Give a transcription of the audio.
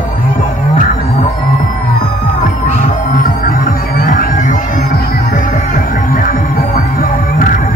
(no speech)